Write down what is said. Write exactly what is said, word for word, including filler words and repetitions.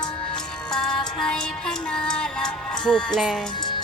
ป่าไพรพนาลับ ทูบแล